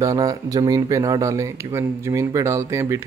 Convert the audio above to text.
दाना ज़मीन पे ना डालें, क्योंकि ज़मीन पे डालते हैं।